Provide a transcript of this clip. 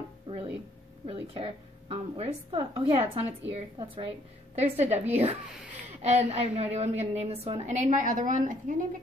Really, really care. Where's the, oh yeah, it's on its ear. That's right. There's the W. And I have no idea what I'm going to name this one. I named my other one, I think I named it